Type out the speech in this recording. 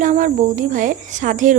আমার বৌদি ভাইয়ের সাধের।